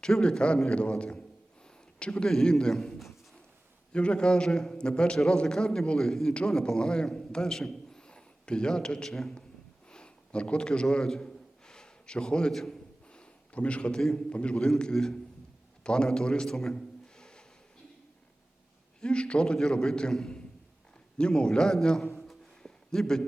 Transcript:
Чи в лікарню їх давати, чи куди інде. І вже, каже, не перший раз в лікарні були, і нічого не допомагає. Далі пиячать, чи наркотики вживають, чи ходять поміж хати, поміж будинки десь, поганими товариствами. І що тоді робити? Ні мовляння, ні биття.